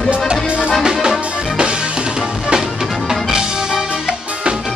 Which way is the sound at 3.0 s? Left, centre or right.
Centre.